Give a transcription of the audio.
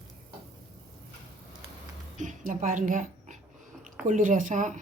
இந்த பாருங்கள், கொள்ளு ரசம்.